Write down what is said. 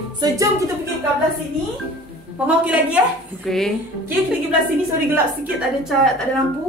So jom kita pergi kat belah sini. Mama okey lagi eh? Okey. Okay, kita pergi belah sini. Sorry gelap sikit, tak ada cat, tak ada lampu.